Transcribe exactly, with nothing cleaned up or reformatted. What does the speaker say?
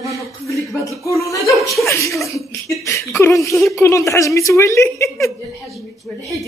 أنا نوقف لك بهاد الكولون هذا وتشوف. كولون الكولون د حاج متولي. ديال الحاج متولي. حيدي.